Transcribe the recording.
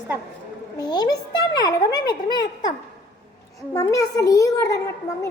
మేము ఇస్తాం, ఎలాగో మేము ఇద్దరమే ఇస్తాం. మమ్మీ అసలు ఇవ్వకూడదు అనమాట మమ్మీ.